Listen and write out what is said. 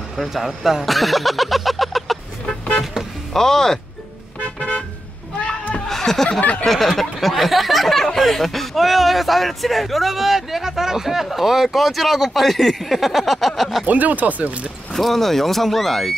그럴 줄 알았다. 어이. 어여, 어여, 3일 7일. 여러분, 내가 살았어요. 어이, 꺼지라고 빨리. 언제부터 왔어요, 근데? 그거는 영상 보면 알지.